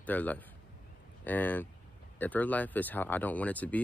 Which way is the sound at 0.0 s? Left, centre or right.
Centre.